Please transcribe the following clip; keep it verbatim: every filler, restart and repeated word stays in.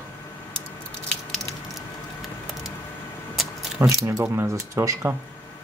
Очень удобная застежка.